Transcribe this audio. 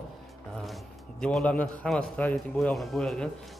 Devorlarni hammasi travertin bo'yoq bilan bo'yalgan.